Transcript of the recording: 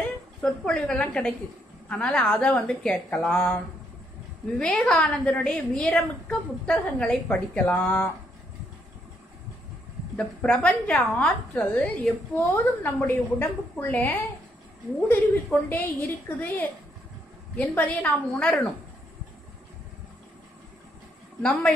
சொற்பொழிவுகள்லாம் கிடைக்குது. அதனால் அதை கேட்கலாம். விவேகானந்தனுடைய வீரமிக்க புத்தகங்களை படிக்கலாம். இந்த பிரபஞ்ச ஆற்றல் எப்போதும் நம்முடைய உடம்புக்குள்ளே ஊடுருவி கொண்டே இருக்குது என்பதை நாம் உணரணும். நம்மை.